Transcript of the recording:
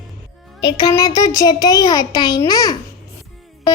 এখানে তো যেতেই হয়, তাই না?